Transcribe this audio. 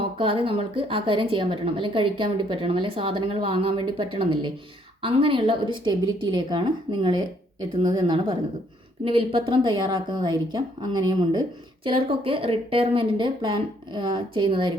നോക്കാതെ നമ്മൾക്ക് ആ കാര്യം ചെയ്യാൻ പറ്റണം, അല്ലെങ്കിൽ കഴിക്കാൻ വേണ്ടി പറ്റണം, അല്ലെങ്കിൽ സാധനങ്ങൾ വാങ്ങാൻ വേണ്ടി പറ്റണമെന്നില്ലേ? അങ്ങനെയുള്ള ഒരു സ്റ്റെബിലിറ്റിയിലേക്കാണ് നിങ്ങൾ എത്തുന്നത് എന്നാണ് പറയുന്നത്. പിന്നെ വിൽപ്പത്രം തയ്യാറാക്കുന്നതായിരിക്കാം, അങ്ങനെയുമുണ്ട്. ചിലർക്കൊക്കെ റിട്ടയർമെൻറ്റിന്റെ പ്ലാൻ ചെയ്യുന്നതായിരിക്കും.